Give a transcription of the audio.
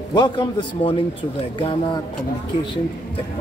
Welcome this morning to the Ghana Communication Technology.